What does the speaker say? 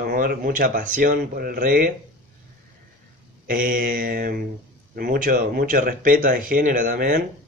Amor, mucha pasión por el reggae. Mucho, mucho respeto al género también.